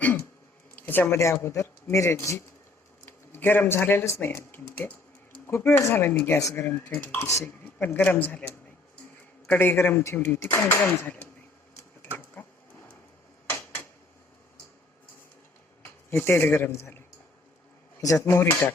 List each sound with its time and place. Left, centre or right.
0.0 s a sound: left
0.8 s speech: left
3.1 s speech: left
12.1 s printer: left
15.8 s a man's voice: left
18.0 s speech: left